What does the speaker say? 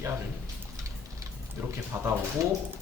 tr을 이렇게 받아오고.